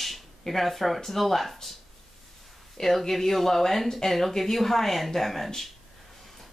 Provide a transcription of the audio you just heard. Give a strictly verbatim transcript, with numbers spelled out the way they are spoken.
You're gonna throw it to the left. It'll give you low end and it'll give you high end damage.